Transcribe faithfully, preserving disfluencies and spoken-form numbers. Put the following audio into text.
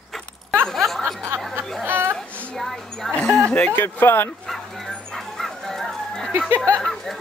They're good fun.